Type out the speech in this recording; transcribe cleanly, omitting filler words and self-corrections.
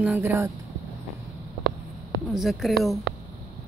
Виноград закрыл.